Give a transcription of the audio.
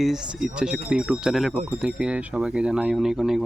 ইচ্ছা শক্তি ইউটিউব চ্যানেলের পক্ষ থেকে সবাইকে জানাই অনেক অনেক।